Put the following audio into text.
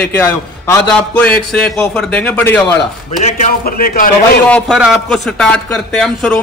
लेके आए हूँ। आज आपको एक से एक ऑफर देंगे बढ़िया वाला। भैया क्या ऑफर लेकर आ रहे तो भाई हो? ऑफर आपको स्टार्ट करते हैं हम शुरू।